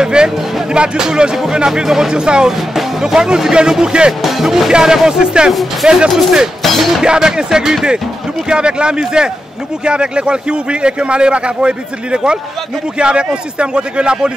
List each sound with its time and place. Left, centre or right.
0.0 s a man's voice: right
4.2 s a man's voice: centre; by 5.5 s right
5.5 s speech: centre
6.6 s music: centre
7.0 s a man's voice: centre